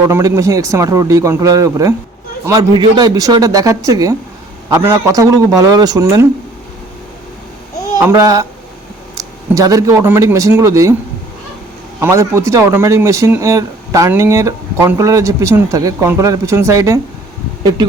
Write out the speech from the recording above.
Automatic machine XM18D কন্ট্রোলারের উপরে। আমার ভিডিওটা এই বিষয়টা দেখাচ্ছে কি, আপনারা কথাগুলো খুব ভালোভাবে শুনবেন। আমরা যাদেরকে অটোমেটিক মেশিনগুলো দিই, আমাদের প্রতিটা অটোমেটিক মেশিনের টার্নিংয়ের কন্ট্রোলারের যে পিছন থাকে, কন্ট্রোলারের পিছন সাইডে একটি।